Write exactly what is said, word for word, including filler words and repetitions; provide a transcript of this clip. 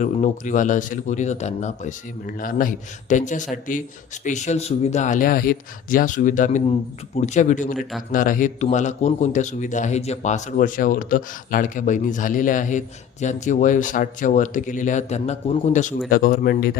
नोकरीवाला असेल कोणी, तर त्यांना पैसे मिळणार नाहीत. त्यांच्यासाठी स्पेशल सुविधा आल्या आहेत, ज्या सुविधा मी पुढच्या व्हिडिओमध्ये टाकणार आहे. तुम्हाला कोणकोणत्या सुविधा आहेत ज्या पासष्ट वर्षावर तर लाडक्या बहिणी झालेल्या आहेत, ज्यांचे वय साठच्या वर गेलेले आहेत, त्यांना कोणकोणत्या सुविधा गव्हर्नमेंट देत.